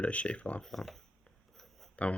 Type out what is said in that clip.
Şey falan falan. Tamam.